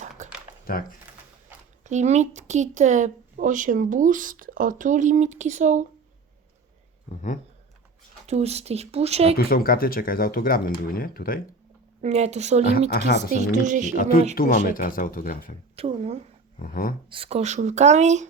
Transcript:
Tak. Limitki te 8 boost. O, tu limitki są. Tu z tych puszek. A tu są karty, czekaj, z autografem były, nie? Tutaj? Nie, to są limitki z Aha, to są limitki. tych dużych i małych A tu mamy puszek. teraz z autografem. Tu, no. Aha. Z koszulkami.